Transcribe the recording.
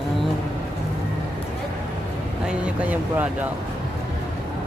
Ayun yung kanyang product.